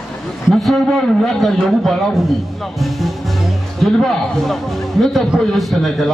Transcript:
Ni Seguba wulila ka Yakuba lawuli, jeliba, ne tɛ foyi ye sɛnɛkɛla.